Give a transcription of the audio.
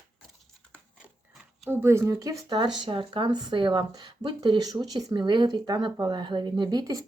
У близнюків старший аркан сила. Будьте рішучі, сміливі та наполегливі. Не бійтесь.